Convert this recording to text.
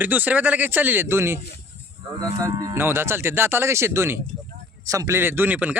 तरी दुसऱ्या वेताला काही चाललेले आहेत दोन्ही? 9-10 चालते. दाताला कसे आहेत दोन्ही? संपलेले आहेत दोन्ही पण का?